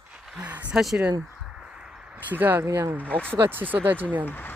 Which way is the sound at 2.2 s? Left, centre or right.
Right.